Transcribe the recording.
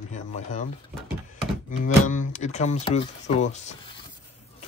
Here in my hand. And then it comes with Thor's.